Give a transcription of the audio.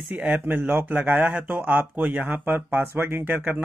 किसी ऐप में लॉक लगाया है तो आपको यहाँ पर पासवर्ड इंटर करना।